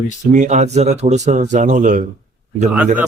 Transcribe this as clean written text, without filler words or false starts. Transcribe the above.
तुम्ही आज जरा थोडंसं जाणवलं म्हणजे मंदिरात.